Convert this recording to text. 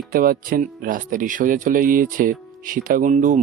দেখতে পাচ্ছেন রাস্তাটি সোজা চলে গিয়েছে সীতাকুণ্ড।